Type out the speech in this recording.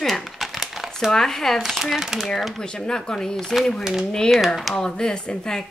Shrimp. So I have shrimp here, which I'm not going to use anywhere near all of this. In fact,